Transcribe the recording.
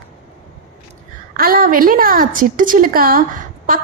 అలా వెళ్ళిన ఆ చిట్టు చిలుక.